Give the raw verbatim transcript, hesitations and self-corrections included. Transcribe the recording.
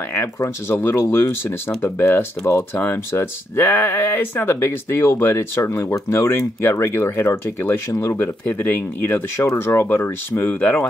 Ab crunch is a little loose, and it's not the best of all time, so that's, yeah, it's not the biggest deal, but it's certainly worth noting. You got regular head articulation, a little bit of pivoting. You know, the shoulders are all buttery smooth. I don't